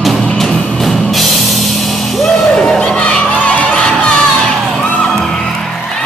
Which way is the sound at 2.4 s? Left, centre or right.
Centre.